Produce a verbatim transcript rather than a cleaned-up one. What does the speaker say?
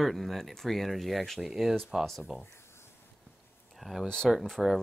Certain that free energy actually is possible. I was certain forever.